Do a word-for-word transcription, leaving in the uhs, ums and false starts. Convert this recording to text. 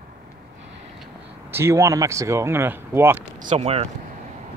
Tijuana, Mexico. I'm gonna walk somewhere.